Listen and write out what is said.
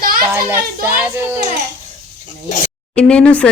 ಪಾಲಕ್ ಸಾರು. ಇನ್ನೇನು.